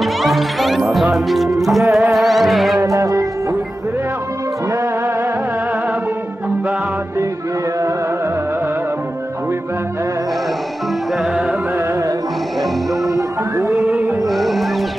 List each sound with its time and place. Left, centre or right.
0.0 s music: centre
2.8 s music: right
13.6 s music: right
14.2 s music: centre